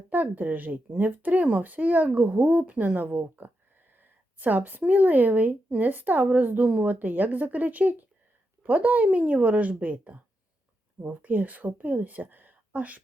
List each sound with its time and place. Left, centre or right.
0.1 s a woman's voice: right